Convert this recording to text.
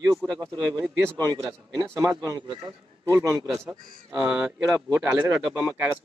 यो कुरा कस्तो रह्यो भने देश बनाउने कुरा छ, हैन, समाज बनाउने कुरा छ, टोल बनाउने कुरा छ। एउटा भोट हालेर एउटा डब्बामा कागज।